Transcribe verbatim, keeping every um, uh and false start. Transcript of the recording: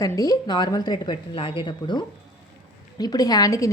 అండి, normal thread పెట్టండి లాగేటప్పుడు. ఇప్పుడు హ్యాండ్కి.